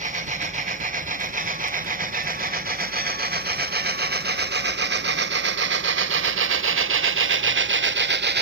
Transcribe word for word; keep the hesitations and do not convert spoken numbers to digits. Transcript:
(no speech)